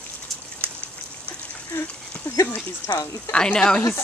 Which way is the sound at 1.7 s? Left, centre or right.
Left.